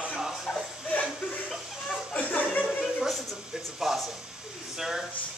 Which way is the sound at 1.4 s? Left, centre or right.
Centre.